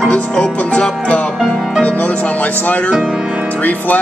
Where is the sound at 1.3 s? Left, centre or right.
Centre.